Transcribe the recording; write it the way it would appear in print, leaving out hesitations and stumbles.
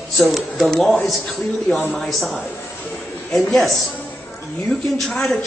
So the law is clearly on my side. And yes, you can try to